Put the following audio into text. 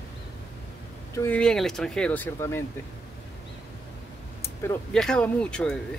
Yo vivía en el extranjero, ciertamente, pero viajaba mucho.